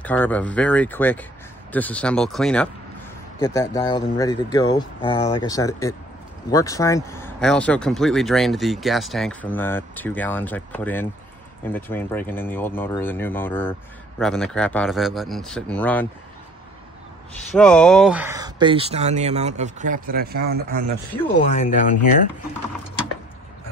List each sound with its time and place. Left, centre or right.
0.0 s speech: centre
17.6 s speech: centre; by 20.8 s right
21.4 s speech: left